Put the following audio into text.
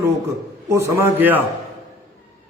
لوک، اوہ سماں گیا۔